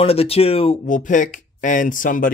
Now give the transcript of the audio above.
One of the two will pick, and somebody